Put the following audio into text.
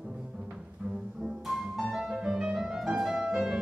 (no speech)